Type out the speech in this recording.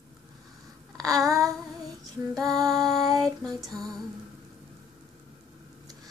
I can bite my tongue.